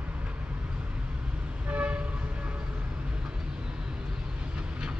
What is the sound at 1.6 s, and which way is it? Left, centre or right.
Vehicle, right.